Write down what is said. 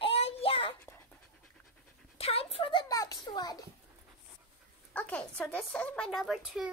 And yeah, time for the next one. Okay, so this is my number 2.